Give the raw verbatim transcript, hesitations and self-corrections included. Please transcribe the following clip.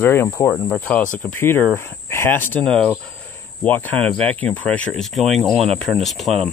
Very important because the computer has to know what kind of vacuum pressure is going on up here in this plenum.